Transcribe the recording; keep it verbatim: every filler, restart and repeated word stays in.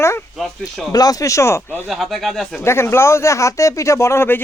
না? Blouse piece সহ। Blouse piece সহ। ব্লাউজে হাতে কাজ আছে ভাই। দেখেন, ব্লাউজে হাতে পিঠে বর্ডার হবে। এই যে।